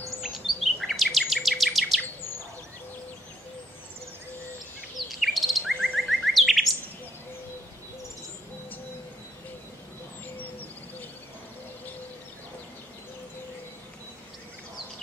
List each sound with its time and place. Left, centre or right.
0.2 s bird vocalization: centre
4.9 s bird: centre
10.3 s bird: left